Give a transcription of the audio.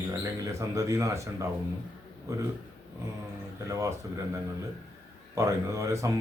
അല്ലെങ്കിൽ സന്തതി നാശം ഉണ്ടാവുന്നു ഒരു ചില വാസ്തു ഗ്രന്ഥങ്ങളിൽ പറയുന്നു. അതുപോലെ.